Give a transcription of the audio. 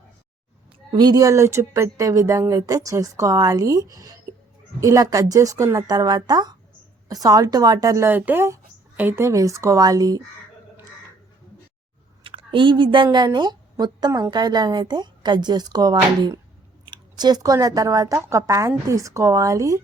వీడియోలో చూపెట్టే విధంగా అయితే చేసుకోవాలి. ఇలా కట్ చేసుకున్న తర్వాత సాల్ట్ వాటర్లో అయితే వేసుకోవాలి. ఈ విధంగానే మొత్తం వంకాయలను అయితే కట్ చేసుకోవాలి. చేసుకున్న తర్వాత ఒక ప్యాన్ తీసుకోవాలి.